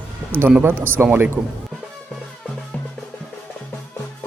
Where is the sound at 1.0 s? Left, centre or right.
Right.